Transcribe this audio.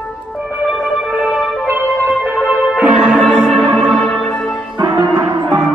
(no speech)